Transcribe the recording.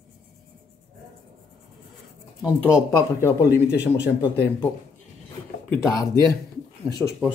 Non troppa, perché dopo al limite siamo sempre a tempo più tardi, eh. Adesso sposto.